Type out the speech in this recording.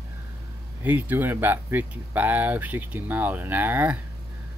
He's doing about 55, 60 miles an hour.